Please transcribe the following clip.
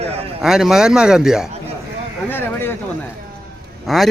ആര്? മഹാത്മാഗാന്ധിയാ? ആര്?